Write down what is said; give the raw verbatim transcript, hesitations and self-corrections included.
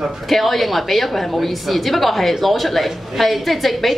其實我認為俾咗佢係冇意思，只不過係攞出嚟係即係值俾。